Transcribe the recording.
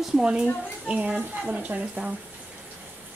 This morning, and let me turn this down.